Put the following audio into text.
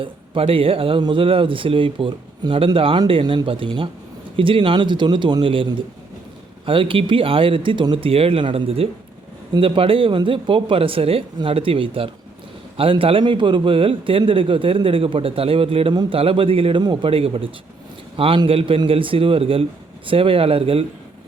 படையை, அதாவது முதலாவது சிலுவை போர் நடந்த ஆண்டு என்னன்னு பார்த்தீங்கன்னா ஹிஜ்ரி 491லேருந்து, அதாவது கிபி 1097 நடந்தது. இந்த படையை வந்து போப்பரசரே நடத்தி வைத்தார். அதன் தலைமை பொறுப்புகள் தேர்ந்தெடுக்கப்பட்ட தலைவர்களிடமும் தளபதிகளிடமும் ஒப்படைக்கப்பட்டுச்சு. ஆண்கள், பெண்கள், சிறுவர்கள், சேவையாளர்கள்.